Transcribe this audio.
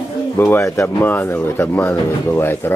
Бывает, обманывают, обманывают, бывает.